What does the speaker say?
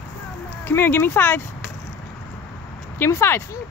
Come here, give me five. Give me five.